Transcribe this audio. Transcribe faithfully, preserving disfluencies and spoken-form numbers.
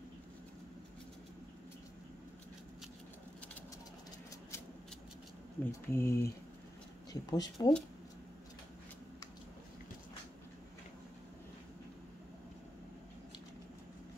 Maybe tablespoon.